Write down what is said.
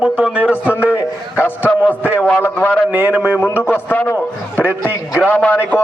ప్రభుత్వం తీరుస్తుంది. కష్టం వస్తే వాళ్ళ ద్వారా నేను మీ ముందుకు వస్తాను. ప్రతి గ్రామానికి.